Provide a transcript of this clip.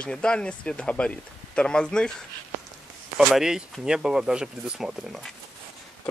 Дальний свет, габарит. Тормозных фонарей не было даже предусмотрено.